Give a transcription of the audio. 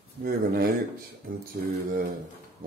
Moving out into the